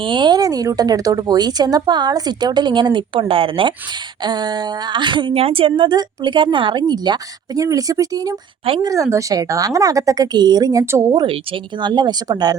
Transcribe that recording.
നേരെ നീലൂട്ടന്റെ അടുത്തോട്ട് പോയി. ചെന്നപ്പോൾ ആൾ സിറ്റൗട്ടിൽ ഇങ്ങനെ നിപ്പുണ്ടായിരുന്നേ. ഞാൻ ചെന്നത് പുള്ളിക്കാരൻ അറിഞ്ഞില്ല. അപ്പം ഞാൻ വിളിച്ചപ്പോഴത്തേനും ഭയങ്കര സന്തോഷമായി കേട്ടോ. അങ്ങനെ അകത്തൊക്കെ കയറി ഞാൻ ചോറ് കഴിച്ചു. എനിക്ക് നല്ല വിശപ്പുണ്ടായിരുന്നു.